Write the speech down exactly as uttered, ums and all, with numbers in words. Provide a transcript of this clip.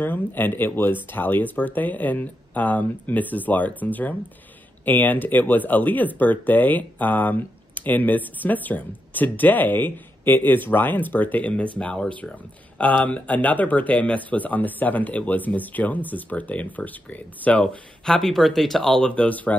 Room, and it was Talia's birthday in um, Missus Lauritson's room. And it was Aaliyah's birthday um, in Miz Smith's room. Today, it is Ryan's birthday in Miz Mauer's room. Um, another birthday I missed was on the seventh. It was Miz Jones's birthday in first grade. So happy birthday to all of those friends.